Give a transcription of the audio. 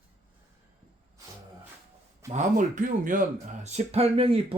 마음을 비우면 18명이.